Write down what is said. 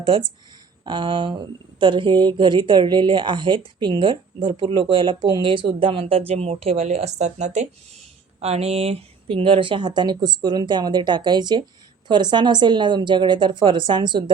तर हे घरी तळलेले आहेत पिंगर. भरपूर लोक याला पोंगेसुद्धा म्हणतात, जे मोठेवाले असतात ना ते. आणि पिंगर अशा हाताने कुस्करून त्यामध्ये टाकायचे. फरसाण असेल ना तुमच्याकडे तर फरसाणसुद्धा.